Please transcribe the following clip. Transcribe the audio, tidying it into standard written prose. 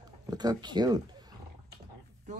Look how cute.